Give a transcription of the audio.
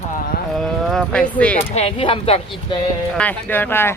เออ ไป นี่คือ สิ กำแพงที่ทำจากอิฐแดง ไปเดินไป